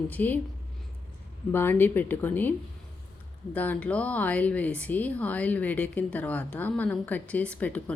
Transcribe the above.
బాండీ పెట్టుకొని దాంట్లో ఆయిల్ వేసి, ఆయిల్ వేడెక్కిన తర్వాత మనం కట్ చేసి పెట్టుకున్న.